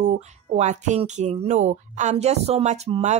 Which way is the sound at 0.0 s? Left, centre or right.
Right.